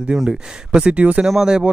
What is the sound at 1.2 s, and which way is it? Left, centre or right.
Speech, centre.